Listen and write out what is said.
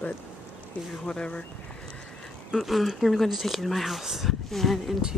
But, you know, whatever. I'm going to take you to my house and into